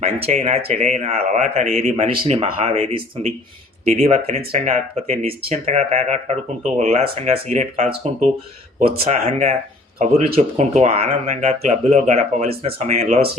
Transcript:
మంచైనా చెడైనా అలవాటు అనేది మనిషిని మహావేధిస్తుంది. విధి వక్రించడం కాకపోతే నిశ్చింతగా పేకాట్లాడుకుంటూ, ఉల్లాసంగా సిగరెట్ కాల్చుకుంటూ, ఉత్సాహంగా కబుర్లు చెప్పుకుంటూ ఆనందంగా క్లబ్లో గడపవలసిన సమయంలో.